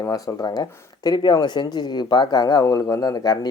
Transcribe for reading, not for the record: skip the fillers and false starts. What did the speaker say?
மாதிரி சொல்கிறாங்க. திருப்பி அவங்க செஞ்சு பார்க்காங்க. அவங்களுக்கு வந்து அந்த கரண்டி.